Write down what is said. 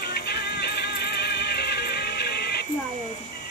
ल आयो हजुर।